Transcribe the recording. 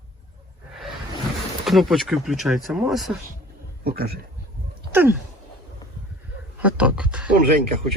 Кнопочкою включається маса. Покажи. Та ні. А так от. Вон Женька хоче.